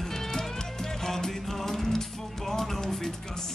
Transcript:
Hand in Hand vom Bahnhof in die Gasse.